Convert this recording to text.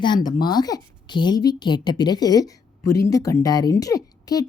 வேதாந்தமாக கேள்வி கேட்ட பிறகு புரிந்து கொண்டார் என்று.